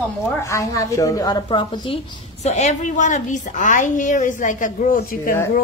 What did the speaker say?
More. I have it in the other property. So every one of these eye here is like a growth. You can grow.